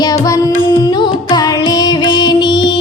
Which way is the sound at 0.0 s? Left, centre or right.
Centre.